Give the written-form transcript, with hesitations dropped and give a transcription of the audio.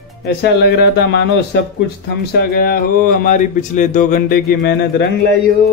ऐसा लग रहा था मानो सब कुछ थम सा गया हो, हमारी पिछले 2 घंटे की मेहनत रंग लाई हो।